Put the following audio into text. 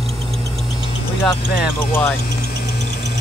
We got fan, but why?